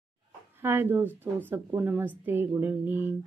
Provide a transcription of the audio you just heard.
हाय दोस्तों, सबको नमस्ते, गुड इवनिंग।